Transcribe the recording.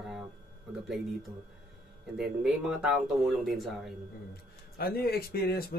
Mag-apply dito. And then may mga taong tumulong din sa akin. Ano yung experience mo?